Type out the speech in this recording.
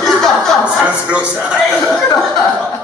サンスローさん。